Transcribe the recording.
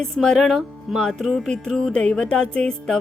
स्मरण, मातृपितृ दैवताचे स्तवन.